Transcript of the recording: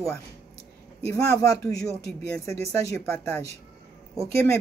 Ils vont avoir toujours du bien. C'est de ça que je partage. Ok, mes